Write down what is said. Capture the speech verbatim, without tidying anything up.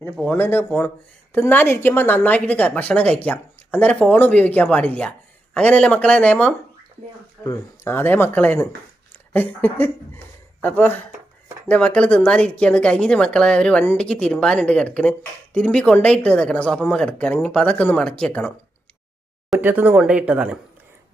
പിന്നെ ഫോണിന് ഫോൺ തിന്നാനിരിക്കുമ്പോൾ നന്നാക്കിയിട്ട് ക- ഭക്ഷണം കഴിക്കാം. അന്നേരം ഫോൺ ഉപയോഗിക്കാൻ പാടില്ല. അങ്ങനെയല്ലേ മക്കളെ നിയമം? ഉം, അതേ മക്കളേന്ന്. അപ്പോൾ എന്റെ മക്കൾ തിന്നാനിരിക്കുകയാണ്. കഴിഞ്ഞിട്ട് മക്കളെ ഒരു വണ്ടിക്ക് തിരുമ്പാനുണ്ട് കിടക്കണ്. തിരുമ്പി കൊണ്ടുപോയിട്ട് കിടക്കണം. സോപ്പമ്മ കിടക്കുകയാണ്. ഇനിയിപ്പോൾ അതൊക്കെ ഒന്ന് മടക്കി വെക്കണം. മുറ്റത്തുനിന്ന് കൊണ്ടുപോയിട്ടതാണ്.